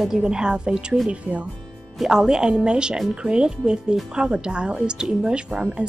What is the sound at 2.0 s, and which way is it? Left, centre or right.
A woman's voice, centre.